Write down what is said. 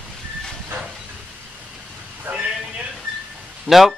Nope.